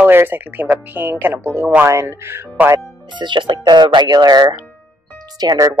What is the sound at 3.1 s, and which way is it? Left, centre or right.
Speech, right.